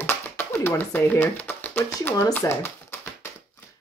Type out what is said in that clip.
What do you want to say here? What you want to say?